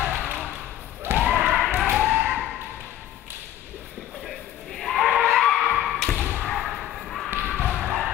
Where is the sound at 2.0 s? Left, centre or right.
Right.